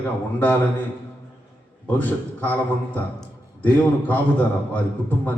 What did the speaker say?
ఉండాలని భవిష్యత్ కాలమంతా దేవుని కాపుదల వారి కుటుంబాన్ని.